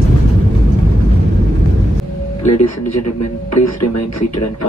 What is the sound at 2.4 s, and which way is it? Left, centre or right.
Music, left.